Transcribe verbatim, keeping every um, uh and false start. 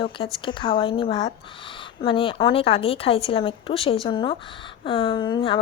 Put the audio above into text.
ওকে আজকে খাওয়াইনি ভাত, মানে অনেক আগেই খাইছিলাম একটু, সেই জন্য।